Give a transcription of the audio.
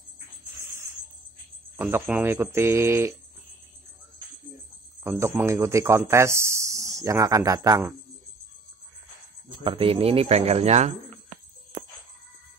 Untuk mengikuti kontes yang akan datang. Seperti ini bengkelnya.